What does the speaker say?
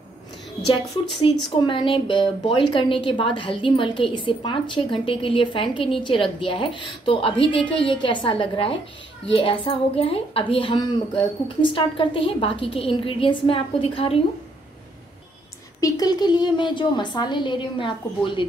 Jackfruit seeds को मैंने boil करने के बाद हल्दी मल के इसे 5-6 घंटे के लिए फ़ैन के नीचे रख दिया है। तो अभी देखें ये कैसा लग रहा है, ये ऐसा हो गया है। अभी हम कुकिंग स्टार्ट करते हैं। बाकी के इंग्रेडिएंट्स मैं आपको दिखा रही हूँ। पिकल के लिए मैं जो मसाले ले रही हूँ मैं आपको बोल देती।